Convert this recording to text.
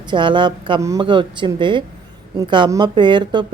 చాలా కమ్మగా వచ్చింది. ఇంకా అమ్మ పేరుతో.